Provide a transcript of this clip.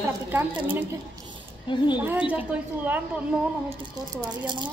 Picante, miren que... Ay, ya estoy sudando. No, no me picó todavía, no.